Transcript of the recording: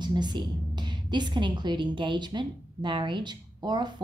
Intimacy. This can include engagement, marriage, or a